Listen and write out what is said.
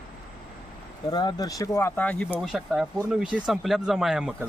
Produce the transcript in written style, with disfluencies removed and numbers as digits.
तर दर्शक हो, आता ही बघू शकता, पूर्ण विषय संपल्यात जमा आहे मका.